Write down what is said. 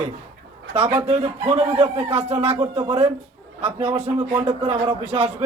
তারপর যদি ফোনে যদি আপনি কাজটা না করতে পারেন, আপনি আমার সঙ্গে কন্ট্যাক্ট করে আমার অফিসে আসবেন।